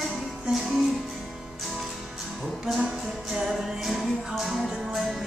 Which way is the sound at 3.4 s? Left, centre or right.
Centre.